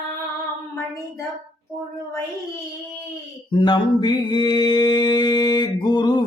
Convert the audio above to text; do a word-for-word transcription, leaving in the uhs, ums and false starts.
மனித புழுவை நம்பியே குரு.